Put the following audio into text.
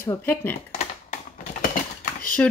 To a picnic. Should